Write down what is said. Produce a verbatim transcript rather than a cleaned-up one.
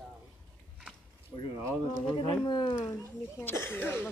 We're doing all of them at the same Oh, look at the time? moon. You can't see it. Look.